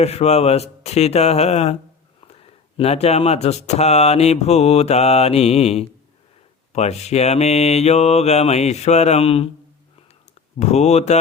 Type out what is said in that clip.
ष्वस्थितः न च मत्स्थानि भूतानि पश्य मे योगमैश्वरम्। भूत।